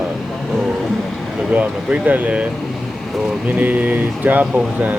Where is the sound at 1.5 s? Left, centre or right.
Right.